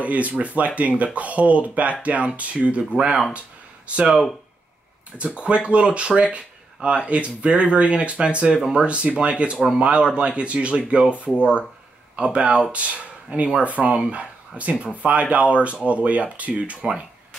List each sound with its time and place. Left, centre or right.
0.0 s speech: right
3.3 s a sound: right
5.4 s speech: right